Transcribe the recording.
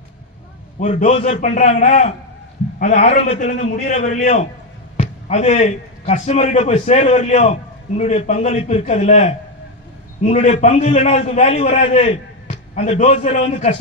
ஒரு டோசர் பண்றாங்கன்னா அது ஆரம்பத்திலிருந்து முடிகிற வரையிலும், அது கஸ்டமர் கிட்ட போய் சேர வரையிலும் உங்களுடைய பங்களிப்பு இருக்கு. அதுல உங்களுடைய பங்கு இல்லைன்னா அதுக்கு வேல்யூ வராது. அந்த டோசரை வந்து.